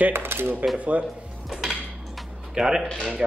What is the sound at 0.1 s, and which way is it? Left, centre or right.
Cutlery, right.